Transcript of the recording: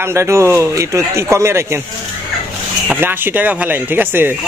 দামটা একটু একটু কমিয়ে রাখেন, আপনি 80 টাকা ফেলাইন, ঠিক আছে?